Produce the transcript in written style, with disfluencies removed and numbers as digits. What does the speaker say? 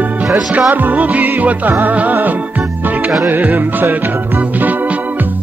ተስካሩ ቢወጣም ቢቀርም ተቀብሮ።